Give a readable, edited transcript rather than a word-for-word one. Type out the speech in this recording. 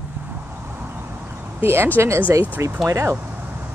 The engine is a 3.0.